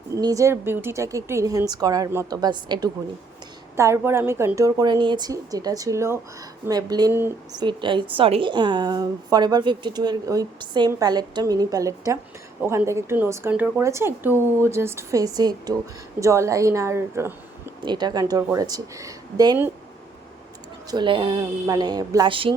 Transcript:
নিজের বিউটিটাকে একটু ইনহ্যান্স করার মতো, ব্যাস এটুকুনি। তারপর আমি কন্ট্যুর করে নিয়েছি, যেটা ছিল Maybelline Forever 52 এর ওই সেম প্যালেটটা, মিনি প্যালেটটা। ওখান থেকে একটু নোজ কন্ট্যুর করেছি, একটু জাস্ট ফেসে একটু জ লাইন আর এটা কন্ট্যুর করেছি। দেন চলে মানে ব্লাশিং।